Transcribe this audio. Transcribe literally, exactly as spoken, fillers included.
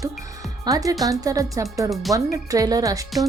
ಆದರೆ Kantara chapter one trailer ಅಷ್ಟೊಂದು.